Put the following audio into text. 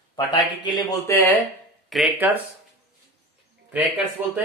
पटाखे के लिए बोलते हैं क्रैकर्स, क्रैकर्स बोलते हैं।